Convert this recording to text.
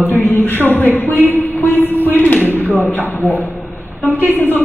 对于社会规律的一个掌握。那么这件作。